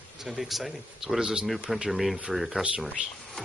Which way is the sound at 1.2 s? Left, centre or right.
Centre.